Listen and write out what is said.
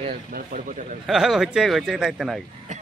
వచ్చే వచ్చే తాగుతా నాకు.